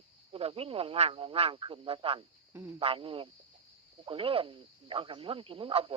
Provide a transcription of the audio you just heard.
กูได้ยินงงง่างงง่างขึ้นว่าซั่น บาดนี้กูก็เลยเอาน้ำมนต์ที่มึงเอา